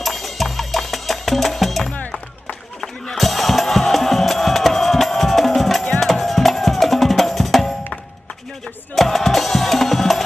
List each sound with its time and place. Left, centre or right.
0.0 s music: centre
1.9 s music: left
2.4 s music: centre